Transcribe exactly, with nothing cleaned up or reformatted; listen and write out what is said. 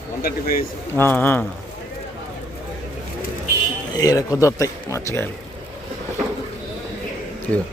One thirty five. ఆ, ఆ. ఏరే కొద్ది వస్తాయి మచ్చకాయలు. ఇదిగో.